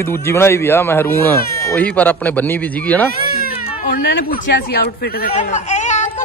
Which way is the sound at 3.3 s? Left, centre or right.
Left.